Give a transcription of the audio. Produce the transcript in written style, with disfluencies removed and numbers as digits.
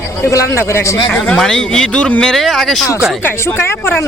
এগুলো রান্না করে আসি খায়। মানে ইঁদুর মেরে আগে শুকায়, শুকায় শুকায় পরে।